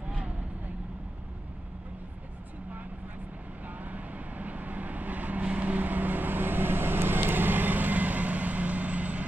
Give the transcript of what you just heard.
Walls, like, it's too long for us to be gone.